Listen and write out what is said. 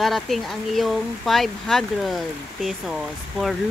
Darating ang iyong 500 pesos for.